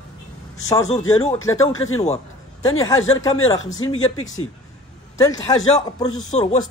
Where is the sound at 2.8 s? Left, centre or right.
Centre.